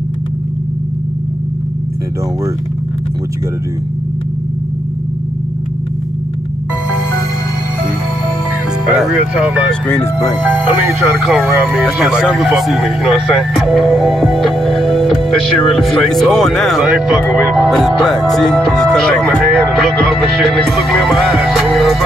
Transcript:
And it don't work. And what you gotta do? See? It's black. Real talk, like, screen is blank. I don't even try to come around me and shit like you fuck with me, you know what I'm saying? That shit really fake. It's on now. I ain't fucking with it. But it's black. See? It just cut off. Shake my hand and look up and shit, nigga. Look me in my eyes, you know what I'm saying?